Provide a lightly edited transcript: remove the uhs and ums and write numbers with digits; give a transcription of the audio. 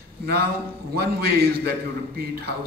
Now, one way is that you repeat how